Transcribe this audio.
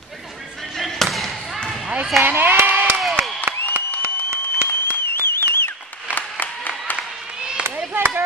Nice, Annie! Way to play, girl.